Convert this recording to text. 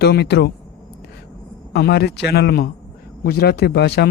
તો મિત્રો, અમારી ચેનલમાં ગુજરાતી ભાષામાં.